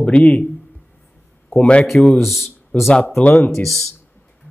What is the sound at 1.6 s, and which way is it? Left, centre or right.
Speech, left.